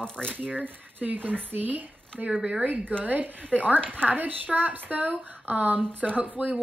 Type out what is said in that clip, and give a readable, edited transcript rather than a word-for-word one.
Off right here so you can see. They are very good. They aren't padded straps though, so hopefully.